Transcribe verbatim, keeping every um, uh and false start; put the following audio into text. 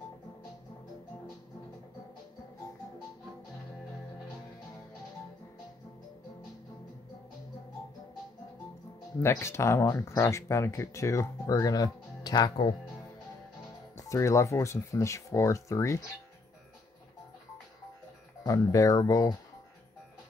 Next time on Crash Bandicoot two, we're gonna tackle three levels and finish floor three. Unbearable.